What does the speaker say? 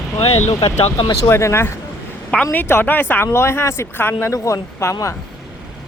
เฮ้ยลูกกระจอกก็มาช่วยด้วยนะ ปั๊มนี้จอดได้ 350 คันนะทุกคน ปั๊มอ่ะ